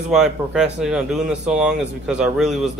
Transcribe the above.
Why I procrastinated on doing this so long is because I really was